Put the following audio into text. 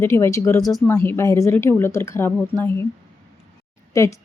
ठेवायची गरजच नाही. बाहेर जरी ठेवलं तर खराब होत नाही.